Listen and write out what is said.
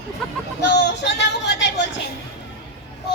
তো সন্ধ্যা মুখোপাধ্যায় বলছেন।